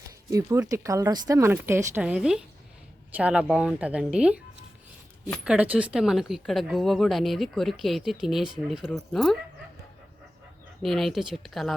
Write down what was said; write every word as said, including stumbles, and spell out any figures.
ఈ పూర్తి కలర్ వస్తే మనకు టేస్ట్ అనేది చాలా బాగుంటుందండి. ఇక్కడ చూస్తే మనకు ఇక్కడ గువ్వ కూడా అనేది కొరికి అయితే తినేసింది ఫ్రూట్ను. నేనైతే చెట్టుకు అలా.